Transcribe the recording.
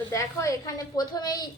তো দেখো এখানে প্রথমেই